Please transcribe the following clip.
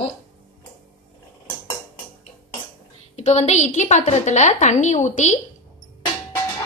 இப்போ வந்து இட்லி பாத்திரத்தில் தண்ணி ஊற்றி.